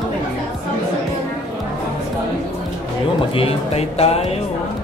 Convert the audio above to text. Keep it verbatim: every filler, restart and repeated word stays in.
Ayun, maghihintay tayo.